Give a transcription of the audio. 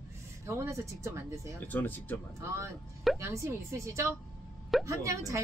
병원에서 직접 만드세요? 예, 저는 직접 만들어요. 아, 양심 있으시죠? 함량 잘.